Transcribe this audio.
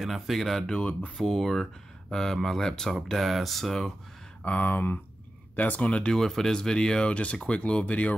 And I figured I'd do it before my laptop dies. So that's going to do it for this video. Just a quick little video.